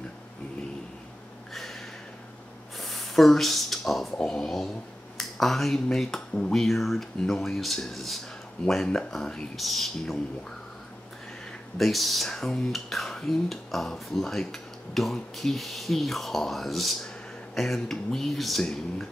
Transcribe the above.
Me. First of all, I make weird noises when I snore. They sound kind of like donkey hee-haws and wheezing.